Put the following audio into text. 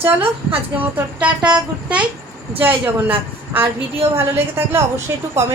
চলো আজকের মতো tata, good night, জয় জগন্নাথ। আর ভিডিও ভালো লেগে থাকলে অবশ্যই একটু কমেন্ট।